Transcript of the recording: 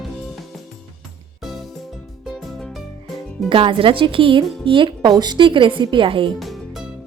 गाजराची खीर ही एक पौष्टिक रेसिपी आहे.